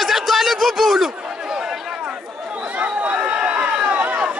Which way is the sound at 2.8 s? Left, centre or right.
Right.